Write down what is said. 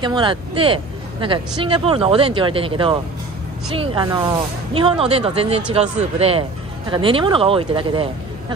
てもらって、なんかシンガポールのおでんって言われてんねんけど、日本のおでんとは全然違うスープで、なんか練り物が多いってだけで、なんか。